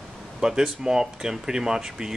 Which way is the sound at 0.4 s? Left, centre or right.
Centre.